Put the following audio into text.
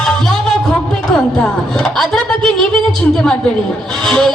ಯಾವಾಗ ಹೋಗ್ಬೇಕು ಅಂತ. ಅದರ ಬಗ್ಗೆ ನೀವೇನು ಚಿಂತೆ ಮಾಡಬೇಡಿ.